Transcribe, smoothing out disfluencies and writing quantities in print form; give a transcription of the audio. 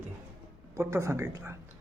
पत्ता सांगा इथला.